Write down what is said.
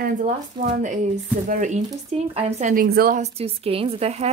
And the last one is very interesting. I am sending the last two skeins that I